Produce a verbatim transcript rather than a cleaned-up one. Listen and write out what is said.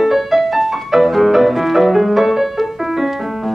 (no speech)